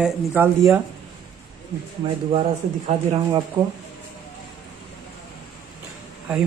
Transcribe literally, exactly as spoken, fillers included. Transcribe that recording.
निकाल दिया, मैं दोबारा से दिखा दे रहा हूँ आपको। अभी।